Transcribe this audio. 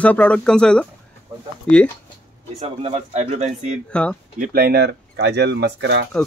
सा प्रोडक्ट कौन सा है ये? ये सब अपने pass eyebrow pencil, lip liner, Kajal, mascara.